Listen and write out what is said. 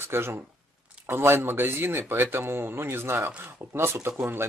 Скажем, онлайн-магазины, поэтому, ну, не знаю, вот у нас вот такой онлайн.